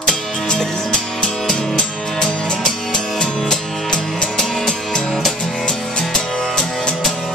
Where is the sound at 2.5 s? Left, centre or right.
Centre.